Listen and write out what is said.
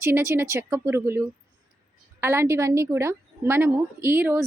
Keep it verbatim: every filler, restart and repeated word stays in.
చిన్న చిన్న చెక్క పురుగులు అలాంటివన్నీ కూడా మనము ఈరోజు.